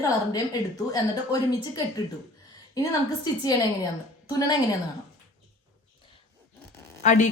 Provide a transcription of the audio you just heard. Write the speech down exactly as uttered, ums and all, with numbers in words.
കളറിന്റെയും എടുത്തു. എന്നിട്ട് ഒരുമിച്ച് കെട്ടിട്ടു. ഇനി നമുക്ക് സ്റ്റിച്ച് ചെയ്യണം എങ്ങനെയാന്ന്, തുന്നണം എങ്ങനെയാന്ന് കാണാം. അടി.